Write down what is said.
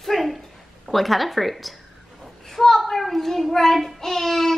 Fruit. What kind of fruit? Strawberries and red and